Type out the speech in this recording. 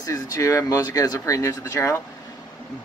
Season 2, and most of you guys are pretty new to the channel.